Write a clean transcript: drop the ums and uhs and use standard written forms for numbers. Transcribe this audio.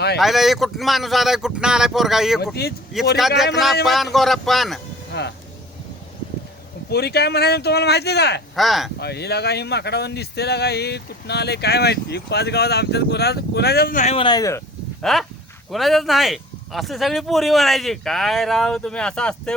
आयला हे कुठं माणूस आलाय, कुठं आलाय पोरगा हे? मग तीच पोरी काय इतका देखना म्हणायची? पान, गोरा पान. हा, पोरी काय म्हणायचं तुम्हाला माहिती आहे काय? हा. ही लागा ही माकडावर दिसते लागा, ही कुठनं आले काय माहिती. ही पाच गावात आमच्यात कोणाच्याच नाही म्हणायचं. हा, कोणाच्याच नाही असं सगळी पोरी म्हणायची. काय राव तुम्ही असं असतंय.